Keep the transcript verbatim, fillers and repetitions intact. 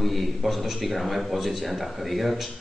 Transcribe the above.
I baš zato što igra na mojoj poziciji jedan takav igrač.